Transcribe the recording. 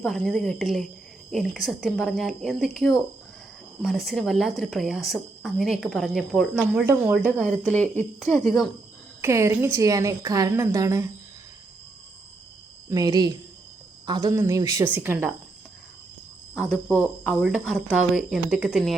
പറഞ്ഞത് കേട്ടില്ലേ? എനിക്ക് സത്യം പറഞ്ഞാൽ എന്തൊക്കെയോ മനസ്സിന് വല്ലാത്തൊരു പ്രയാസം. അങ്ങനെയൊക്കെ പറഞ്ഞപ്പോൾ നമ്മളുടെ മോളുടെ കാര്യത്തിൽ ഇത്രയധികം കെയറിങ് ചെയ്യാൻ കാരണം എന്താണ്? മേരി, അതൊന്നും നീ വിശ്വസിക്കണ്ട. അതിപ്പോൾ അവളുടെ ഭർത്താവ് എന്തൊക്കെ തന്നെയാ.